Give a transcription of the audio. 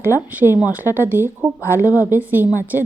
সেই মশলাটা দিয়ে খুব ভালোভাবে সিম আছে।